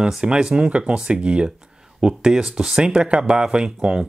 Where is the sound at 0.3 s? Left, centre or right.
Centre.